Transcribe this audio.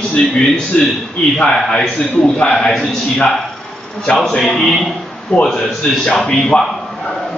是云是液态还是固态还是气态？小水滴或者是小冰块。